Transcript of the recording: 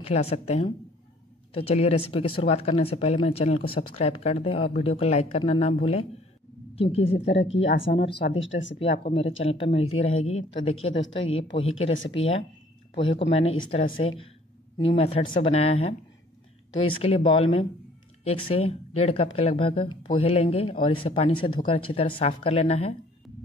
खिला सकते हैं। तो चलिए रेसिपी की शुरुआत करने से पहले मेरे चैनल को सब्सक्राइब कर दें और वीडियो को लाइक करना ना भूलें, क्योंकि इसी तरह की आसान और स्वादिष्ट रेसिपी आपको मेरे चैनल पर मिलती रहेगी। तो देखिए दोस्तों, ये पोहे की रेसिपी है। पोहे को मैंने इस तरह से न्यू मेथड से बनाया है। तो इसके लिए बाउल में 1 से 1.5 कप के लगभग पोहे लेंगे और इसे पानी से धोकर अच्छी तरह साफ़ कर लेना है।